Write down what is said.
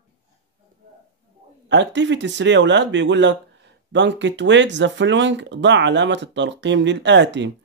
Activity 3 يا أولاد بيقول لك punctuate the following، ضع علامة الترقيم للآتي.